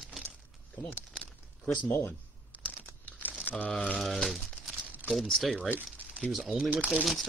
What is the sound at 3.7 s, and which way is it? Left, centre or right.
Speech, centre.